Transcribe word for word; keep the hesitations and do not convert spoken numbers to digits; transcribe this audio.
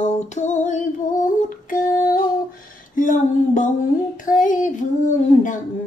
Thôi vút cao, lòng bỗng thấy vương nặng.